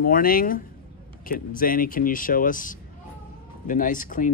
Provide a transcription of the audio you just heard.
Morning. Zanny, can you show us the nice clean